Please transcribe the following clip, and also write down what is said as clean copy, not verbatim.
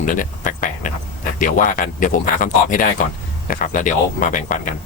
แล้วเนี่ยแปลกๆนะครับนะเดี๋ยวว่ากันเดี๋ยวผมหาคำตอบให้ได้ก่อนนะครับ แล้วเดี๋ยวมาแบ่งปันกัน